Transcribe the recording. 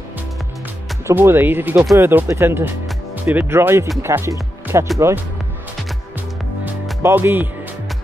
The trouble with these, if you go further up, they tend to be a bit dry if you can catch it right. Boggy.